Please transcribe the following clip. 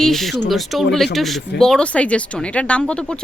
কি সুন্দর স্টোনগুলো, একটু বড় সাইজের স্টোন। এটার দাম কত পড়ছে?